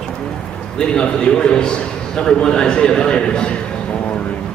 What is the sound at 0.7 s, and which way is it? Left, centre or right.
A man's voice, centre.